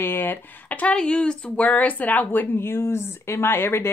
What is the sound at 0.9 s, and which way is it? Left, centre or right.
A woman's voice, centre.